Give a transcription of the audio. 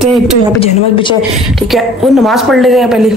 एक तो यहाँ पे जानमाज़ बिछा है, ठीक है, वो नमाज पढ़ लेते हैं पहले।